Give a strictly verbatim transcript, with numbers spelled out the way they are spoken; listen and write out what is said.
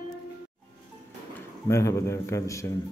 Merhaba değerli kardeşlerim.